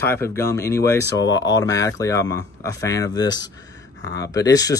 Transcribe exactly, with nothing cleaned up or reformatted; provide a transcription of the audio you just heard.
Type of gum anyway, so automatically I'm a, a fan of this. Uh, but it's just